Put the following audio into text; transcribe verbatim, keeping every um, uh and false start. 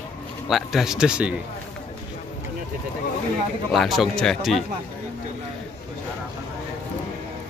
Lek das-des iki. Langsung jadi.